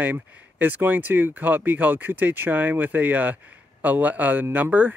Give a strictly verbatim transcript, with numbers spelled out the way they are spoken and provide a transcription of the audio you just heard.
It's going to call, be called Kute Chime with a, uh, a, a number.